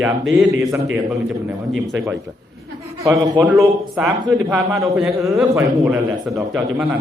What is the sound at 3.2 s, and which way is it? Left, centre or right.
A man's voice, centre.